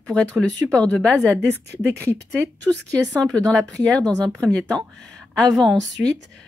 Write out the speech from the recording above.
Pour être le support de base et à décrypter tout ce qui est simple dans la prière dans un premier temps, avant ensuite